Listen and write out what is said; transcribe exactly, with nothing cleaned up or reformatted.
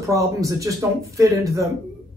Problems that just don't fit into the